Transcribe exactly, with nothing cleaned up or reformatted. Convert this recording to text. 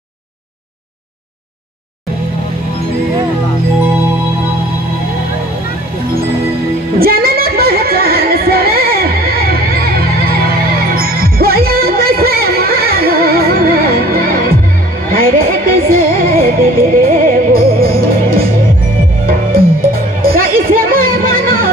जनन पहचान से गोया कैसे मानो, अरे कैसे दिल देवो, कैसे मैं मानो।